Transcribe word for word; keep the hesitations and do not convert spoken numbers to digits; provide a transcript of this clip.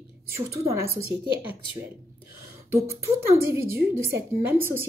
surtout dans la société actuelle. Donc tout individu de cette même société.